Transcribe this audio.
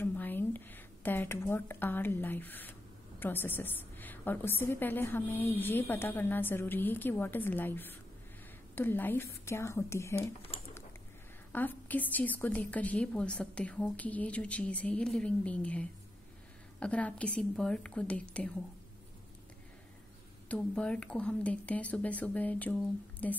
Mind that what are life processes. और उससे भी पहले हमें ये पता करना ज़रूरी है कि what is life. तो लाइफ क्या होती है? आप किस चीज़ को देखकर ये बोल सकते हो कि ये जो चीज़ है ये लिविंग बीइंग है? अगर आप किसी बर्ड को देखते हो तो बर्ड को हम देखते हैं सुबह सुबह जो जैसे।